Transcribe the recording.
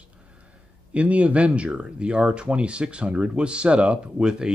In the Avenger, the R2600 was set up with a